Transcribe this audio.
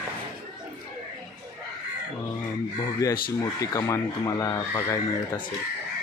भव्य अशी मोठी कमान तुम्हाला बघायला मिळत असेल.